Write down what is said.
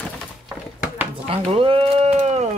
Ntxim qab nkaus.